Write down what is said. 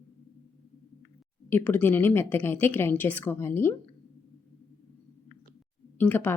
ఇప్పుడు దీనిని మెత్తగా అయితే గ్రైండ్ చేసుకోవాలి. ఇంకా.